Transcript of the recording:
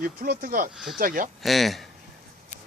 이 플러트가 제 짝이야? 예.